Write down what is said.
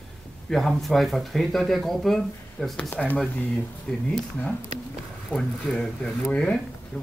Wir haben zwei Vertreter der Gruppe. Das ist einmal die Denise, ne? Und der Noel.